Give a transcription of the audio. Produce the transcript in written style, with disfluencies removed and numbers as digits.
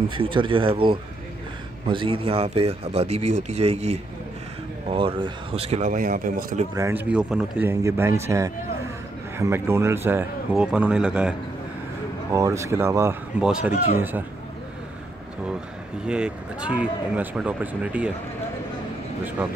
Future जो है वो मज़ीद यहाँ पे आबादी भी होती जाएगी और उसके अलावा यहाँ पे मुख्तलिफ़ ब्रांड्स भी ओपन होते जाएंगे। बैंक्स हैं, मैकडोनल्ड्स है वो ओपन होने लगा है और उसके अलावा बहुत सारी चीज़ें सर। तो ये एक अच्छी इन्वेस्टमेंट अपॉर्चुनिटी है जिसको आप।